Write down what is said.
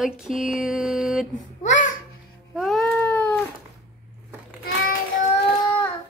Cute. Wah. Wah. Halo.